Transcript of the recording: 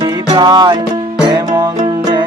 প্রায় কেমন।